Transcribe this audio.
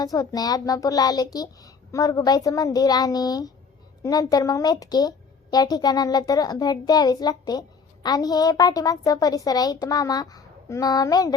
होत नाही. आदमापूरला आले की मरगुबाईचं मंदिर आणि नंतर मग मेतके या ठिकाणांना तर भेट द्यावीच लागते. आणि हे पाठीमागचा परिसर आहे. इथं मामा मेंढर.